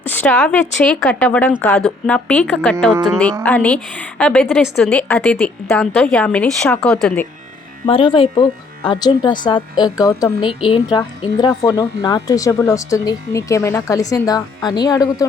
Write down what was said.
శ్రావ్య చేయి కట్టవ్వడం కాదు, నా పీక కట్ అవుతుంది అని బెదిరిస్తుంది అతిథి. దాంతో యామిని షాక్ అవుతుంది. మరోవైపు అర్జున్ ప్రసాద్ గౌతమ్ని, ఏంట్రా ఇందిరా phone not reachable వస్తుంది, నీకేమైనా కలిసిందా అని అడుగుతూ.